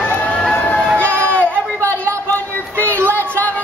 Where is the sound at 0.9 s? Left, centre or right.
Left.